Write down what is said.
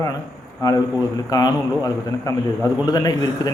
ആളുകൾ കൂടുതൽ കാണുള്ളൂ, അതുപോലെ തന്നെ കമൻറ്റ് ചെയ്തു. അതുകൊണ്ട് തന്നെ ഇവർക്ക് തന്നെ.